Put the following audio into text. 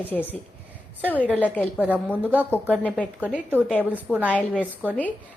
చేసి. సో వీడియోలోకి వెళ్ళిపోదాం. ముందుగా కుక్కర్ని పెట్టుకొని 2 table spoon oil వేసుకొని.